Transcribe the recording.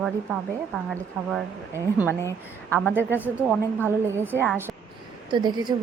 খাবারই পাবে, বাঙালি খাবার মানে আমাদের কাছে তো অনেক ভালো লেগেছে। তো দেখেছো।